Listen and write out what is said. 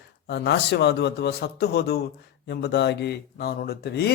ನಾಶವಾದವು ಅಥವಾ ಸತ್ತು ಹೋದವು ಎಂಬುದಾಗಿ ನಾವು ನೋಡುತ್ತೇವೆ. ಈ